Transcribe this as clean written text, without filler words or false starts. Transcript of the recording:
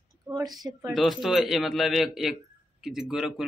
और से पढ़ती। दोस्तों ये मतलब एक गोरखपुर।